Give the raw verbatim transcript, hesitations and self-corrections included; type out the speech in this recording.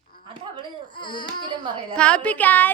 അതവള് ഒരിക്കലും പറയില്ല. പാപ്പി.